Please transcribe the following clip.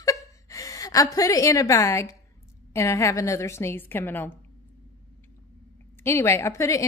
I put it in a bag, and I have another sneeze coming on. Anyway, I put it